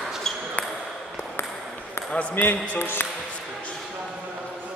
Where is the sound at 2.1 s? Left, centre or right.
Left.